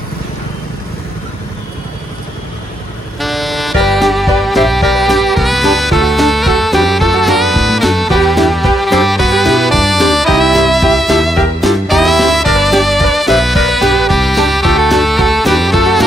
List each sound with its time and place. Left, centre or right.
3.2 s music: centre